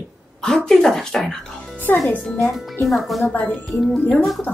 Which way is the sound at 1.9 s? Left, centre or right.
Left.